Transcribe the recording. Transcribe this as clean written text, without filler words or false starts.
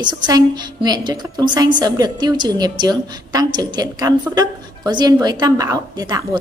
Súc sanh, nguyện cho các chúng sanh sớm được tiêu trừ nghiệp chướng, tăng trưởng thiện căn phước đức, có duyên với Tam Bảo, Địa Tạng Bồ.